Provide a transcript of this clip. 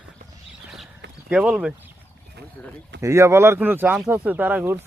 কে বলবে? ইয়া বলার কোনো চান্স আছে? তারা ঘুরছে।